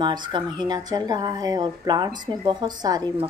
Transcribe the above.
मार्च का महीना चल रहा है और प्लांट्स में बहुत सारी।